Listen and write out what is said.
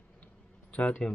加点。